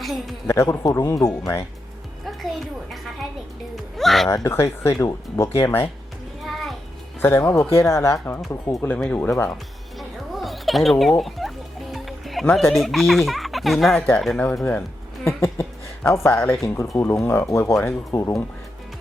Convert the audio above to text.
แล้วคุณครูรุ้งดุไหม ก็เคยดุนะคะ ถ้าเด็กดื้อ เหรอเคยดุโบเก้ไหม ไม่ได้ แสดงว่าโบเก้น่ารักมั้งคุณครูก็เลยไม่ดุหรือเปล่า ไม่รู้ ไม่รู้ เด็กดี น่าจะเด็กดี นี่น่าจะเดี๋ยวนะเพื่อนๆ เอาฝากอะไรถึงคุณครูลุงอวยพรให้คุณครูลุง